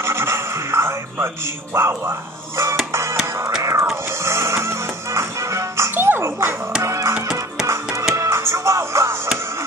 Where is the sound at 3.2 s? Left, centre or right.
Right.